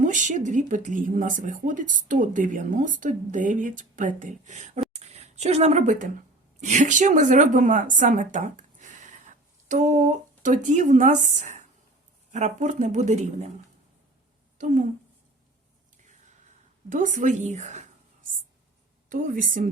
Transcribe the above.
Ще дві петлі. У нас виходить 199 петель. Що ж нам робити? Якщо ми зробимо саме так, то тоді в нас рапорт не буде рівним. Тому до своїх 180